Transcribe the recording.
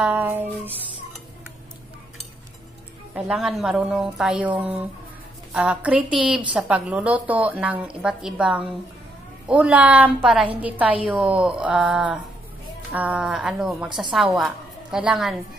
Guys, kailangan marunong tayong creative sa pagluluto ng iba't ibang ulam para hindi tayo magsasawa. Kailangan.